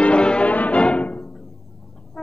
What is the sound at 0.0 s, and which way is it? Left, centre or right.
Music, left.